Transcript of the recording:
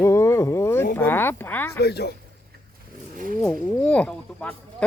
เฮ้ย ปลา ปลา โอ้ โอ้